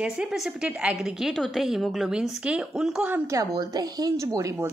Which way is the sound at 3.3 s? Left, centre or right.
Right.